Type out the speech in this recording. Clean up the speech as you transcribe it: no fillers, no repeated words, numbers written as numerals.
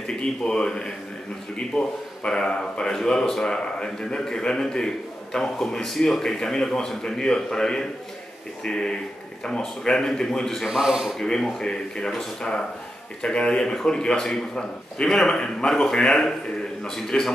Este equipo, en nuestro equipo, para ayudarlos a entender que realmente estamos convencidos que el camino que hemos emprendido es para bien. Estamos realmente muy entusiasmados porque vemos que la cosa está cada día mejor y que va a seguir mejorando. Primero, en marco general, nos interesa